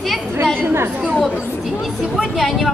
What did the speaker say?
Естественно, Оренбургской области. И сегодня они вам